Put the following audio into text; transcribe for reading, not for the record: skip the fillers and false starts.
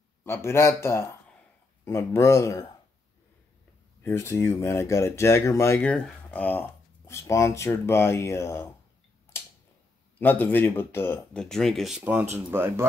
La Pirata, my brother. Here's to you, man. I got a Jagermeister, sponsored by, not the video, but the drink is sponsored by